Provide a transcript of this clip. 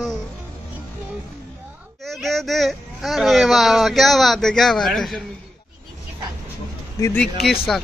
दे दे दे. अरे वाह वाह, क्या बात है, क्या बात है. दीदी के साथ.